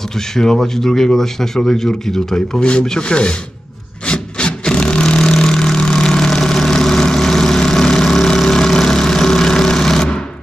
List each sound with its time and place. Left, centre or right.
0.1 s speech: centre
2.6 s speech: left
4.0 s wood: left
5.5 s vehicle: left